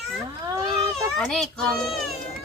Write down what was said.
อันนี้ของ